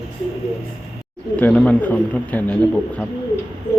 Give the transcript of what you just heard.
เติมน้ำมันคอมทดแทนในระบบครับ